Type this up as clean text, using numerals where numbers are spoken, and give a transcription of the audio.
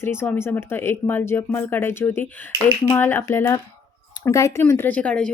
श्री स्वामी समर्थ. एक माल जपमाल काढायची होती, एक माल आपल्याला गायत्री मंत्राची काढायची.